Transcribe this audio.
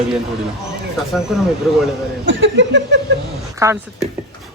ಅಂತ ಹೊಡಿಲ್ಲ. ಸಸಂಕು ನಮ್ಮಿಬ್ರಿಗೂ ಒಳ್ಳೇದಾರೆ. ಕಾಣಿಸುತ್ತೆ.